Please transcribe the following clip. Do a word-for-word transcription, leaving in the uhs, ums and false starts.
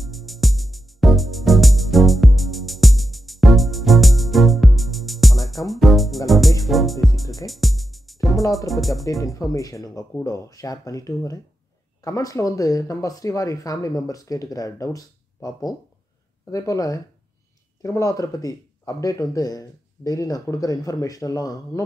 வணக்கம், உங்கள் ரமேஷ் ஃபோன் பேசிகிட்டு இருக்கேன். திருமலா திருப்பதி அப்டேட் இன்ஃபர்மேஷன் உங்கள் கூட ஷேர் பண்ணிட்டு வரேன். கமெண்ட்ஸில் வந்து நம்ம ஸ்ரீவாரி ஃபேமிலி மெம்பர்ஸ் கேட்டுக்கிற டவுட்ஸ் பார்ப்போம். அதே போல் திருமலா திருப்பதி அப்டேட் வந்து டெய்லி நான் கொடுக்குற இன்ஃபர்மேஷனெல்லாம் இன்னும்.